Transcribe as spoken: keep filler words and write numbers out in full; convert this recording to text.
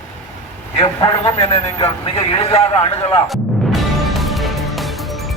எப்பொழுதும் என்னை நீங்கள் மிக எளிதாக அணுகலாம்.